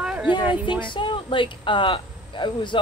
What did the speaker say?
Yeah, I think so. Like, I was.